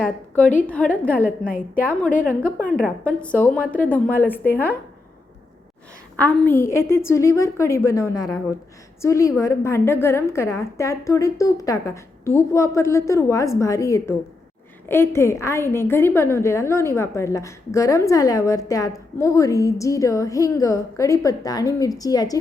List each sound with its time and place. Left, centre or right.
0.0 s a woman's voice: centre
1.4 s a woman's voice: left
2.1 s a woman's voice: centre
6.1 s a woman's voice: centre